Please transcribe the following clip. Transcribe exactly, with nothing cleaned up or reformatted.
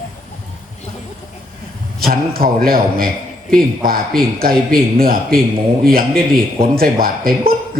ฉันเข้าแล้วไงปิ้งปลาปิ้งไก่ปิ้งเนื้อปิ้งหมูอหย่างได้ดีขนใส่บาตรไปหมด